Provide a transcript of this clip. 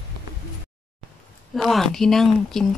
ระหว่างที่นั่งกิน